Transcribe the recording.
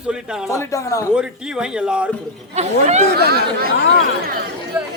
சொல்லிட்டாங்கன்னா ஒரு டீ வாங்கி எல்லாரும் கொடுப்போம். ஒன்று தானே.